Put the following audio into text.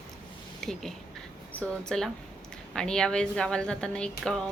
ठीक आहे, सो चला. आणि यावेळेस गावाला जाताना एक